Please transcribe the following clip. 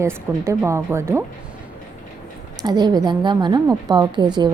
వేసుకుంటే బాగోదు. అదేవిధంగా మనం 3/4 కేజీ.